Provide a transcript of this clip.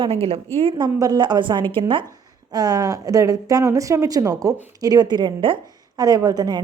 ആണെങ്കിലും ഈ നമ്പറിൽ അവസാനിക്കുന്ന ഇതെടുക്കാനൊന്ന് ശ്രമിച്ചു നോക്കൂ. 22, അതേപോലെ തന്നെ.